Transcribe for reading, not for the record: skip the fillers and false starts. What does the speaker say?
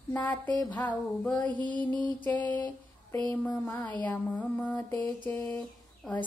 नाते भाऊ बहिणीचे, प्रेम माया ममतेचे.